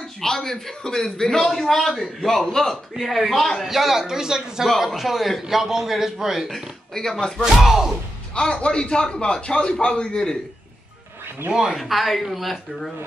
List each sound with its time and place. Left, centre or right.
0.2 s a man's voice: centre
6.5 s a man's voice: centre
7.4 s a man's voice: centre
8.4 s a man's voice: centre
11.5 s a man's voice: centre